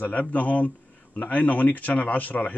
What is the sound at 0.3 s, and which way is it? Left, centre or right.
Speech, left.